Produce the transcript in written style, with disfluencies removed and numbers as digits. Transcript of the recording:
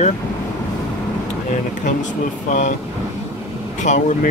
And it comes with power.